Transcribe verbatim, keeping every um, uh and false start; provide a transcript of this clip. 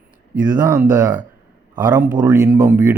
இதுதான் அந்த அறம்பொருள் இன்பம் வீடு.